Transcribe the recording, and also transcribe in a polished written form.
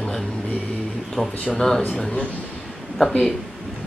Dengan di profesional istilahnya. Tapi.